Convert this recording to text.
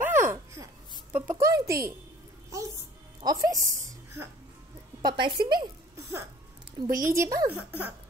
Papa କୁହନ୍ତି office. Papa ଆସିବେ, ବୁଲି ଯିବା।